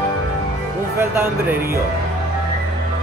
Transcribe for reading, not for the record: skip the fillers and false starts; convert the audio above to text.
Un fel de André Rieu.